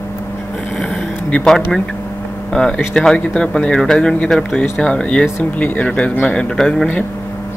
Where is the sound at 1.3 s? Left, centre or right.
Centre.